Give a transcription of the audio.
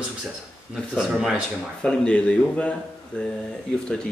Suksese në këtë sipërmarrje që ke marrë. Faleminderit dhe juve dhe ju ftoj të.